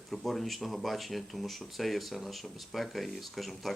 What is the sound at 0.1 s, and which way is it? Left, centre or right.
Speech, centre.